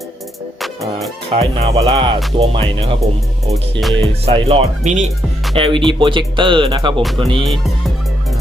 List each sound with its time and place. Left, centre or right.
1.4 s speech: right
3.5 s music: centre
4.3 s speech: right
7.4 s music: centre